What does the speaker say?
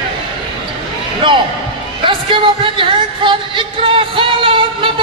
Now, let's give a big hand for Ikra Khalid.